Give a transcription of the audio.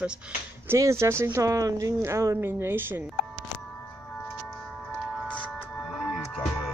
Team elimination.